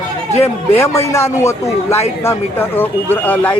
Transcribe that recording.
જે 2 મહિનાનું હતું લાઇટના મીટર લાઇટ.